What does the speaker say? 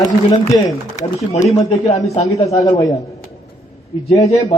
माझी विनंती आहे, त्या दिवशी मढीमध्ये देखील आम्ही सांगितलं सागर भैया की जे जे.